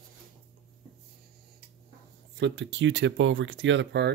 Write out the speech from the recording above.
Flip the Q-tip over, get the other part.